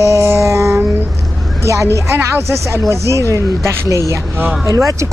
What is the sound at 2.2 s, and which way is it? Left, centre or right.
A woman's voice, right.